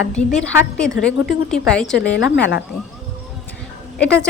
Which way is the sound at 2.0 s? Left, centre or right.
Left.